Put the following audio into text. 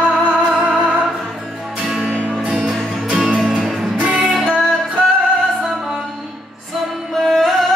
มีแต่เธอสม่ำเสมอ